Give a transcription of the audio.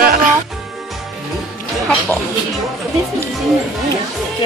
Couple. This is.